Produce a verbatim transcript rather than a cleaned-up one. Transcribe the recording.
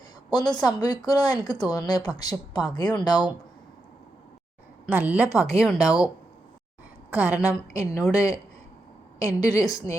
ഒന്നും സംഭവിക്കുമെന്ന് എനിക്ക് തോന്നുന്നത്. പക്ഷെ പകയുണ്ടാവും, നല്ല പകയുണ്ടാവും. കാരണം എന്നോട് എന്റെ ഒരു സ്നേഹ.